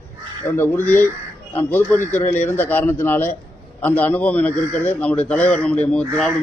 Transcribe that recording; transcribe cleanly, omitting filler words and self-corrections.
என்ற உறுதியை நான் பொதுப்பணித்துறையில் இருந்த காரணத்தினாலே அந்த அனுபவம் எனக்கு இருக்கிறது. நம்முடைய தலைவர், நம்முடைய திராவிட